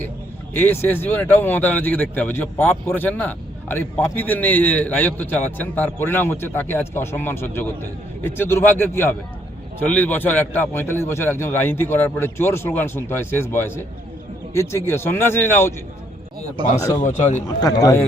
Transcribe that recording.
এই শেষ জীবন এটাও মমতা ব্যানার্জিকে দেখতে হবে যে পাপ করেছেন না, আর এই পাপীদের নিয়ে যে রাজত্ব চালাচ্ছেন তার পরিণাম হচ্ছে তাকে আজকে অসম্মান সহ্য করতে হয়। এর চেয়ে দুর্ভাগ্যের কী হবে? 40 বছর একটা 45 বছর একজন রাজনীতি করার পরে চোর স্লোগান শুনতে হয় শেষ বয়সে। এর চেয়ে কি সন্ন্যাসী নেওয়া উচিত? 500 বছর লড়াইয়ের।